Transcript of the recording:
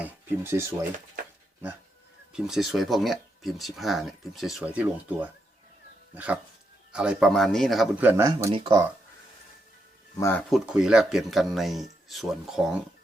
พิมพ์สวยๆ นะ พิมพ์สวยๆพวกเนี้ยพิมพ์15เนี่ยพิมพ์สวยๆที่ลงตัว นะครับ อะไรประมาณนี้นะครับเพื่อนๆนะวันนี้ก็ มาพูดคุยแลกเปลี่ยนกันในส่วนของ